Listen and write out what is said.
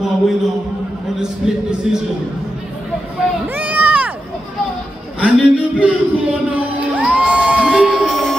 Our winner on a split decision. Leo! And in the blue corner, Leo.